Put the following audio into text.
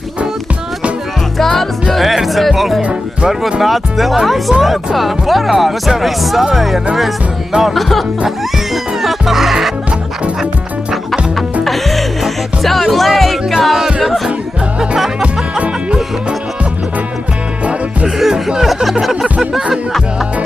Kārlis ļoti Ērce pohuj. Varbūt nāc te, lai visi redz. Parādi. Mums jau viss savējie, neviens nav. Caur leikām.